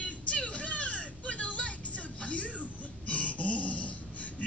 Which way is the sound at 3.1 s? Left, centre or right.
Left.